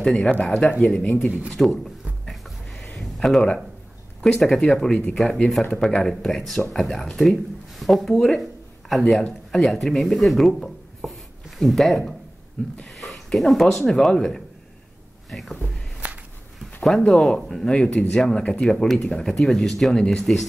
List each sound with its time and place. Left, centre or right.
0.0 s speech: centre
1.5 s speech: centre
2.2 s a sound: centre
3.2 s speech: centre
8.4 s a sound: centre
9.5 s speech: centre
16.0 s walk: right
16.8 s speech: centre
17.6 s speech: centre